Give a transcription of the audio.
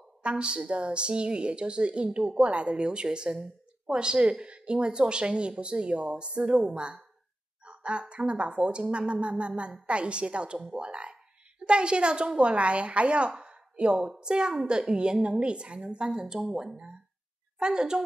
当时的西域，也就是印度过来的留学生，或者是因为做生意不是有丝路吗？那他们把佛经慢慢慢慢慢带一些到中国来，带一些到中国来，还要有这样的语言能力才能翻成中文呢。翻成中